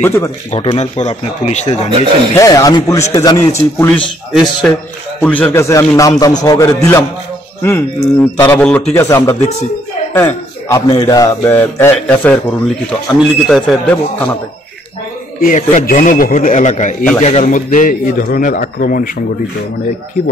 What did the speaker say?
হতে পারে। ঘটনার পর আপনি পুলিশকে জানিয়েছেন? হ্যাঁ, আমি পুলিশকে জানিয়েছি, পুলিশ এসছে, পুলিশের কাছে আমি নাম দাম সহকারে দিলাম। তারা বললো ঠিক আছে আমরা দেখছি, হ্যাঁ আপনি এটা এফআইআর করুন লিখিত। আমি লিখিত এফআইআর দেবো থানাতে। এই একটা জনবহুল এলাকা, এই জায়গার মধ্যে এই ধরনের আক্রমণ সংঘটিত, মানে কি?